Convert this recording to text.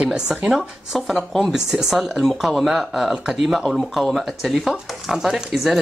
الساخنة سوف نقوم باستئصال المقاومة القديمة أو المقاومة التالفة عن طريق إزالة.